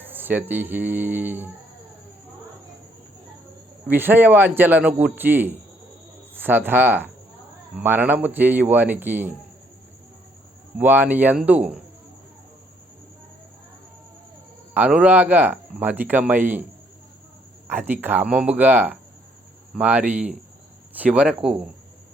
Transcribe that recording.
శతి. విషయవాంఛలను గూర్చి సదా మననము చేయువానికి వానియందు అనురాగ మధికమై అది కామముగా మారి చివరకు.